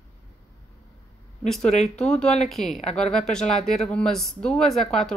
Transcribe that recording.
Misturei tudo, olha aqui. Agora vai pra geladeira por umas 2 a 4